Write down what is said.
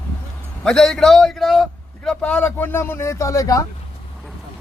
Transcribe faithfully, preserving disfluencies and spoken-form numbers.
म्हणजे इकडं हो, इकडं इकडं पाहायला कोण ना म्हणून हे चाललंय का?